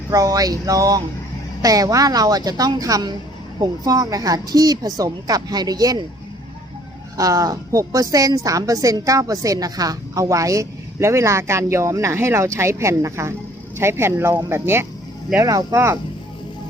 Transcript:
รอยรอง แต่ว่าเราอาจจะต้องทำผงฟอกนะคะ ที่ผสมกับไฮโดรเจน6% 3% 9%นะคะ เอาไว้ แล้วเวลาการย้อมนะให้เราใช้แผ่นนะคะ ใช้แผ่นรองแบบนี้ แล้วเราก็